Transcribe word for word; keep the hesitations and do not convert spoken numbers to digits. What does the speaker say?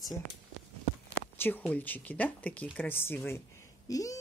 Чехольчики, да, такие красивые. И